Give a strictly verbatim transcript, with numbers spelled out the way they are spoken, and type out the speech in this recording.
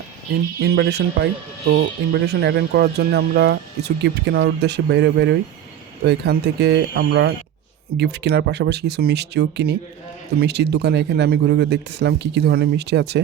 Invitation পাই। তো invitation attend করার জন্য আমরা কিছু গিফট কেনার উদ্দেশ্যে বাইরে বেরোই। তো এখান থেকে আমরা গিফট কেনার পাশাপাশি কিছু মিষ্টিও কিনি। তো মিষ্টির দোকানে এখানে আমি ঘুরে ঘুরে দেখতেছিলাম কী কী ধরনের মিষ্টি আছে।